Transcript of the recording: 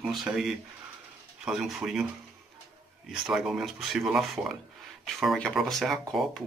Consegue fazer um furinho e estragar o menos possível lá fora. De forma que a própria serra copo.